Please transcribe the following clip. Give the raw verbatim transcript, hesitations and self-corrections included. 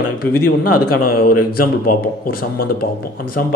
இப்போ விதி ஒன்று அதுக்கான ஒரு எக்ஸாம்பிள் பார்ப்போம், ஒரு சம் வந்து பார்ப்போம். அந்த சம்.